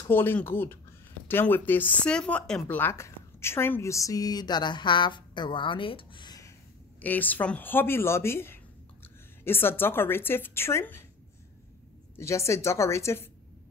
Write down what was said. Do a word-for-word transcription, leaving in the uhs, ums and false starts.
Holding good. Then with the silver and black trim you see that I have around it, it's from Hobby Lobby. It's a decorative trim. Just a decorative.